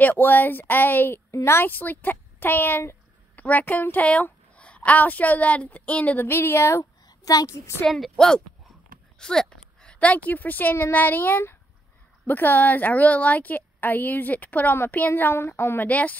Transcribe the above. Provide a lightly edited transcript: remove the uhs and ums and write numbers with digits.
It was a nicely tanned raccoon tail. I'll show that at the end of the video. Thank you for sending. Whoa, slipped. Thank you for sending that in because I really like it. I use it to put all my pins on my desk.